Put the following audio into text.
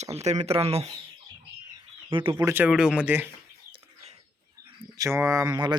चालतंय मित्रांनो, भेटू पुढच्या व्हिडिओमध्ये जेव्हा मला.